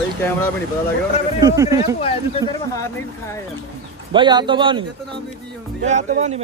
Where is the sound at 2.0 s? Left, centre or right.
Centre.